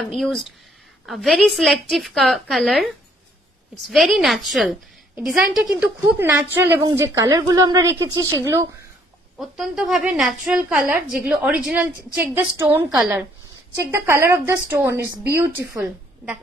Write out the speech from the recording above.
Used very selective color. It's very natural. ডিজাইনটা কিন্তু খুব ন্যাচারাল এবং যে কালারগুলো আমরা রেখেছি সেগুলো অত্যন্তভাবে ন্যাচারাল কালার, যেগুলো original. Check the stone color, check the color of the stone, it's beautiful.